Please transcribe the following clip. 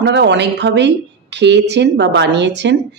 আপনারা অনেকভাবেই খেয়েছেন বা বানিয়েছেন।